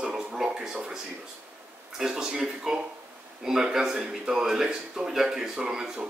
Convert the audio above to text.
De los bloques ofrecidos. Esto significó un alcance limitado del éxito, ya que solamente se